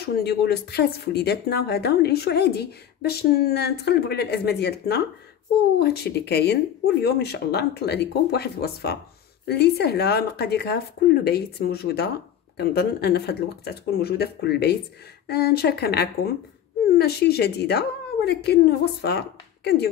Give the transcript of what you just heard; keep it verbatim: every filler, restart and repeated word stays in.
ونديروا le stress في وليداتنا وهذا، ونعيشوا عادي باش نتغلبوا على الأزمة ديالتنا. وهادشي اللي كاين. واليوم ان شاء الله نطلع لكم بواحد الوصفة اللي سهلة، مقاديرها في كل بيت موجودة، كنظن ان في هذا الوقت تكون موجودة في كل بيت. آه نشاركها معكم، ماشي جديدة ولكن وصفه كندير.